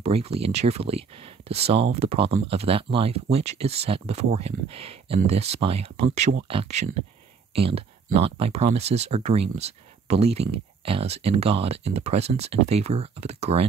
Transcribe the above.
Bravely and cheerfully to solve the problem of that life which is set before him, and this by punctual action, and not by promises or dreams, believing as in God in the presence and favor of the grand.